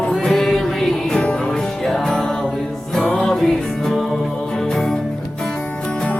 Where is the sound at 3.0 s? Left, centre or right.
Centre.